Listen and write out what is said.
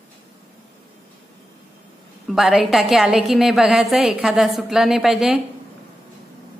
12ही टाके आले की नाही बघायचं, एखादा सुटला नाही पाहिजे.